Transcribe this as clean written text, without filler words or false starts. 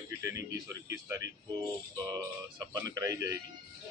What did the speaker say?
की ट्रेनिंग 20 और 21 तारीख को संपन्न कराई जाएगी।